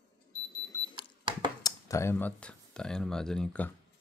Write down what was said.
다이아마트, 다이아는 맞으니까.